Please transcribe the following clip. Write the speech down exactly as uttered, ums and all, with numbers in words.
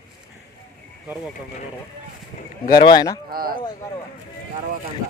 गरवा कांदा, गरवा. गरवा आहे ना? गरवा कांदा.